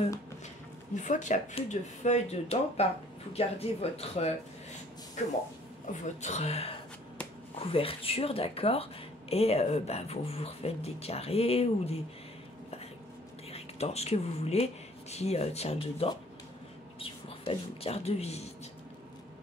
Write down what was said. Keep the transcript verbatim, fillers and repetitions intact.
Une fois qu'il n'y a plus de feuilles dedans, bah, vous gardez votre, euh, comment, votre euh, couverture, d'accord? Et euh, bah, vous vous refaites des carrés ou des, bah, des rectangles, ce que vous voulez, qui euh, tient dedans. Puis vous refaites vos cartes de visite.